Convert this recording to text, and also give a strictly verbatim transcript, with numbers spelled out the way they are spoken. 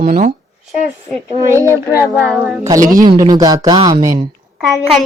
శాశ్వతమైన ప్రభావం కలిగి ఉండునుగాక. ఆమెన్. కలిగి.